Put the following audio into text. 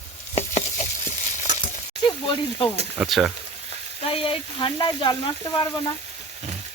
বড়ি দেবো। আচ্ছা। তাই এই ঠান্ডায় জল মারতে পারবো না।